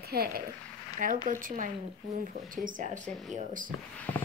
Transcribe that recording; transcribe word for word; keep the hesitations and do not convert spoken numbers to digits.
Okay, I'll go to my room for two thousand years.